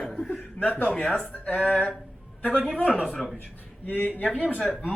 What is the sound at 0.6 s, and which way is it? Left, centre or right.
Speech, left.